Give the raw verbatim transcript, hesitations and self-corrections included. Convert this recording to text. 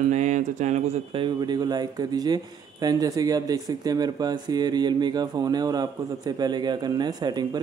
नए हैं तो चैनल को सब्सक्राइब, वीडियो को लाइक कर दीजिए। फ्रेंड्स, जैसे कि आप देख सकते हैं मेरे पास ये रियलमी का फ़ोन है और आपको सबसे पहले क्या करना है, सेटिंग पर।